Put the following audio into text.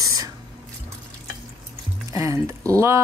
And love.